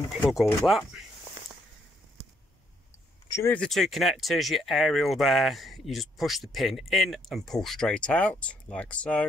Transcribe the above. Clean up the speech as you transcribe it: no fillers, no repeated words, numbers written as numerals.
Plug all that. To remove the two connectors, your aerial there, you just push the pin in and pull straight out, like so.